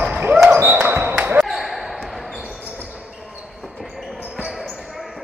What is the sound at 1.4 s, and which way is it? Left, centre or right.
Basketball bounce, centre.